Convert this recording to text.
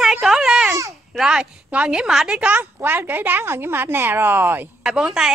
Hai cố lên. Rồi, ngồi nghỉ mệt đi con. Qua cái đá ngồi nghỉ mệt nè rồi. Buông tay.